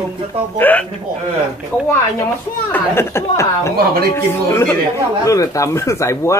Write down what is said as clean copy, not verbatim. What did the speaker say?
ก็ว่าอย่ามาซั่ว ซั่ว ผมว่าบ่ได้กินเลยนี่เนี่ย รุ่นตำสายบัว